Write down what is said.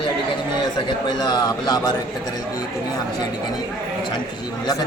या ठिकाणी मी सगळ्यात पहिला आपला आभार व्यक्त करेल की तुम्ही आमच्या या ठिकाणी छानशी मुलाखत.